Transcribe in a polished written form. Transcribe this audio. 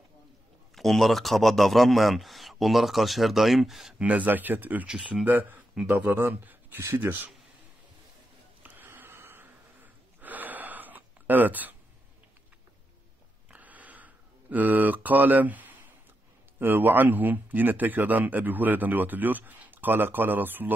Onlara kaba davranmayan, onlara karşı her daim nezaket ölçüsünde davranan kişidir. Evet. Kale ve anhu, yine tekrardan Ebu Hureyre'den rivayet ediliyor. Kale kale Resulullah.